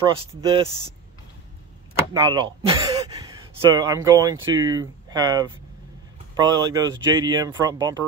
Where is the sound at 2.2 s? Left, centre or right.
Centre.